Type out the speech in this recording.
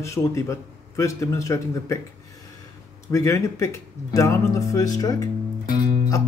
Shortly, but first demonstrating the pick. We're going to pick down on the first stroke, up.